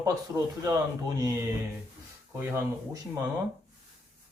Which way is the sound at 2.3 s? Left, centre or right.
Centre.